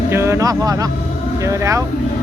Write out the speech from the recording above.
เจอเนาะพ่อเนาะเจอแล้ว